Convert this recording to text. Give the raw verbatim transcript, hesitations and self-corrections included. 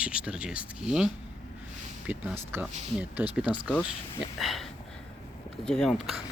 Czterdziestki. Piętnastka. Nie, to jest piętnastka już? Nie. To jest dziewiątka.